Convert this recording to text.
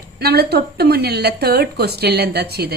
നമ്മൾ തൊട്ട് മുന്നിലുള്ള തേർഡ് ക്വസ്റ്റ്യനിൽ എന്താ ചെയ്തത്?